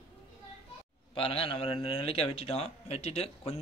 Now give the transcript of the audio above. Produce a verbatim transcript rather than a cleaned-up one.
பாருங்கள், நம்ம ரெண்டு நெல்லிக்காய் வெட்டிட்டோம். வெட்டிட்டு கொஞ்சம்.